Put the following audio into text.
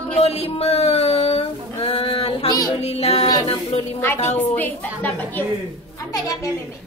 65. Alhamdulillah, 65 tahun. Tak dapat dia. Hantar dia ambil.